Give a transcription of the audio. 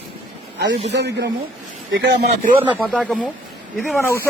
అది బుద్ధ విగ్రహము. ఇక్కడ మన త్రివర్ణ పతాకము. ఇది మన.